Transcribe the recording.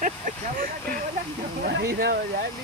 क्या बोला, क्या बोला, क्या बोला? महीना हो जाए।